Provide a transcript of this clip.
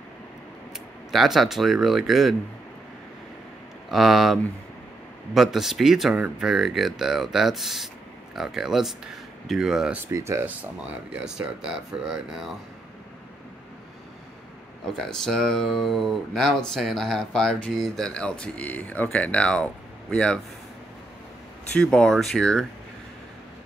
That's actually really good. But the speeds aren't very good though. That's okay. Let's do a speed test. I'm gonna have you guys start that for right now. Okay, so now it's saying I have 5G, then LTE. Okay, now we have two bars here.